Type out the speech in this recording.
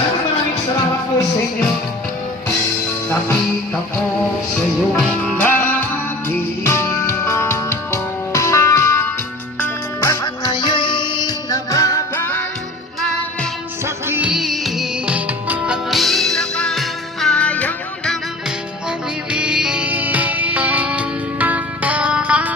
Maraming salamat po sa inyo. Nakita ko sa iyong labi. At ngayon'y nababalot na ng sakit. At tila ba ayaw nang umibig.